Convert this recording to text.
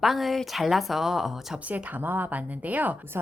빵을 잘라서 접시에 담아와 봤는데요. 우선